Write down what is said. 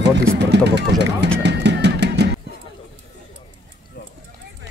Zawody sportowo-pożarnicze.